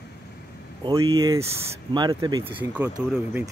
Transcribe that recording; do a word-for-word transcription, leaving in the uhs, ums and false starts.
Hoy es martes veinticinco de octubre de dos mil veintiuno.